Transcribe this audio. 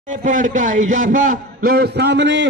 Point का इजाफा। लो सामने।